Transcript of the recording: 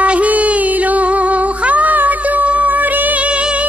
Helo.